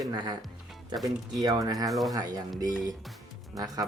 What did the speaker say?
นะฮะ จะเป็นเกลียวนะฮะโลหะอย่างดี นะครับ